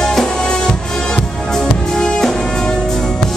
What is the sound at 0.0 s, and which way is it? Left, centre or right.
Music, centre.